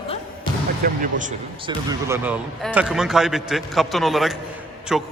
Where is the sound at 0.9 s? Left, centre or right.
Right.